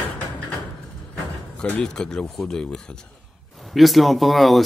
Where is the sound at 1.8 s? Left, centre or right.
Centre.